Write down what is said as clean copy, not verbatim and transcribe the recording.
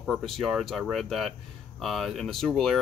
Purpose yards. I read that in the Super Bowl era,